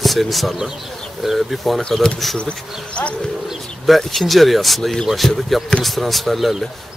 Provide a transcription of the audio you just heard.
Serinhisar'la. Bir puana kadar düşürdük. Ve ikinci yarıya aslında iyi başladık. Yaptığımız transferlerle.